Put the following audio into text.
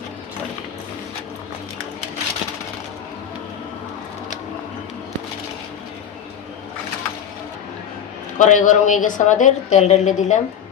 কড়াই গরম হয়ে গেছে আমাদের, তেল ঢেলে দিলাম।